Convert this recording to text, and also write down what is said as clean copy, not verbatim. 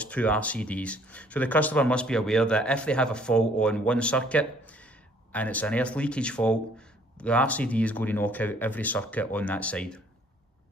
Two RCDs. So the customer must be aware that if they have a fault on one circuit and it's an earth leakage fault, the RCD is going to knock out every circuit on that side.